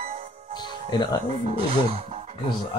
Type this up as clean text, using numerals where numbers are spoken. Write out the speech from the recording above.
And I would be really good, because